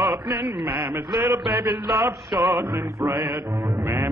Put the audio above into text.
Shortening, Mammy's little baby loves shortening bread.